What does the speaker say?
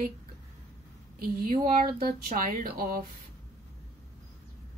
You are the child of